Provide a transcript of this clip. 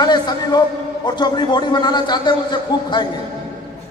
वाले सभी लोग और जो अपनी बॉडी बनाना चाहते हैं उनसे खूब खाएंगे।